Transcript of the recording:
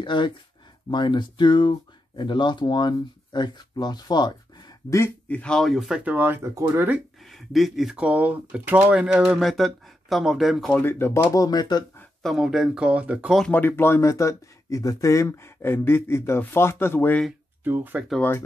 X minus 2, and the last one, x plus 5. This is how you factorize a quadratic. This is called the trial and error method. Some of them call it the bubble method. Some of them call the cross multiply method. It's the same, and this is the fastest way to factorize.